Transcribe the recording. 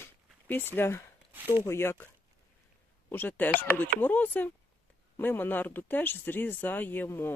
Після того, як уже теж будуть морози, ми монарду теж зрізаємо.